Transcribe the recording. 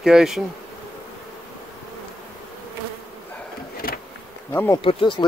I'm gonna put this